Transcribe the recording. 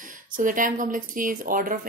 So the time complexity is order of